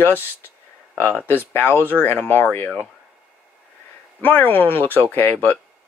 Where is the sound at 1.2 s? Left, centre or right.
Left.